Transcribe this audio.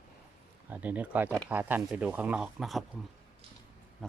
อันนี้ก็จะพาท่านไปดูข้างนอกนะครับผม